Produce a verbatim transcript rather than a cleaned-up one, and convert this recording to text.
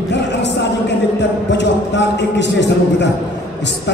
Рассадин кэнниттэн бочуоттаах иккис миэстэни ылбыта.